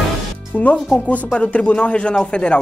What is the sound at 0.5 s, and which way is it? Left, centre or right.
Speech, left.